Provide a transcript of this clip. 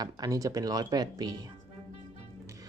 อันนี้จะเป็น108 ปี